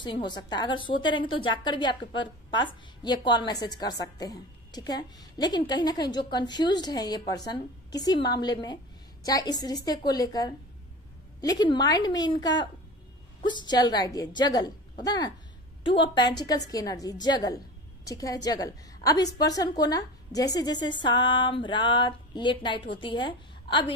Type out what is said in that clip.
हो सकता है। अगर सोते रहेंगे तो जागकर भी आपके पास ये कॉल मैसेज कर सकते हैं, ठीक है। लेकिन कहीं ना कहीं जो कंफ्यूज्ड है ये पर्सन किसी मामले में, चाहे इस रिश्ते को लेकर, लेकिन माइंड में इनका कुछ चल रहा है, जगल होता है ना, two of pentacles की एनर्जी, जगल, ठीक है, जगल। अब इस पर्सन को ना जैसे जैसे शाम रात लेट नाइट होती है, अब।